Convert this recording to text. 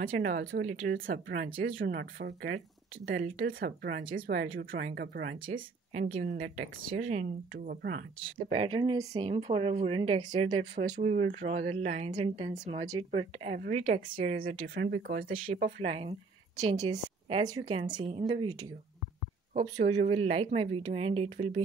And also little subbranches. Do not forget the little subbranches while you're drawing a branches and giving the texture into a branch. The pattern is same for a wooden texture, that first we will draw the lines and then smudge it, but every texture is a different because the shape of line changes, as you can see in the video. Hope so you will like my video and it will be